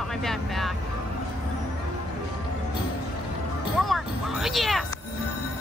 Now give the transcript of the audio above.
My backpack. One more. One more. Yes!